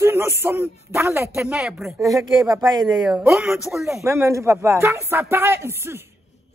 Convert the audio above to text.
Nous sommes dans les ténèbres. Ok, papa est né. Même papa. Quand ça paraît ici.